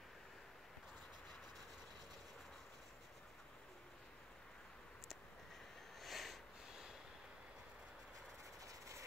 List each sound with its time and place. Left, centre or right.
5.9 s sniff: centre
8.6 s vehicle: right